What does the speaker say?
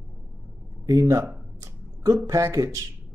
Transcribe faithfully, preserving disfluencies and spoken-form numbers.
In a good package.